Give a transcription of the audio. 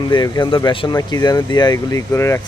এখান তো বেসন না কি জানে দিয়া এগুলি করে রাখছে।